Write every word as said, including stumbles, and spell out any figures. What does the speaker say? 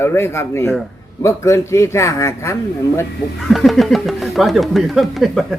เอาเลยครับนี่ เออ บ่เกินสี่ห้าหาคำเมื่อปุก ป้าจะคุยครับ